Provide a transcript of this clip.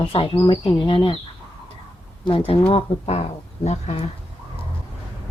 ใส่ทั้งเม็ดอย่างนี้เนี่ย มันจะงอกหรือเปล่านะคะ